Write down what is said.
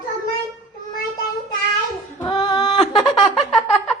ทำไมตั้งใจ